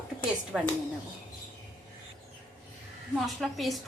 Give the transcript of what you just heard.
একটু পেস্ট বানিয়ে নেব। মশলা পেস্ট।